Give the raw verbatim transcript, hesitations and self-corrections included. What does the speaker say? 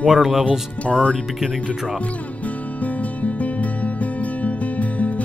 Water levels are already beginning to drop.